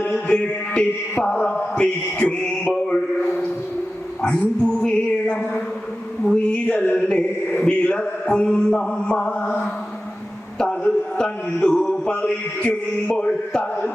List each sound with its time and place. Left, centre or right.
0.1 s mantra: centre
4.2 s a sound: centre
7.1 s music: left
7.6 s mantra: centre
10.6 s a sound: centre
13.1 s mantra: centre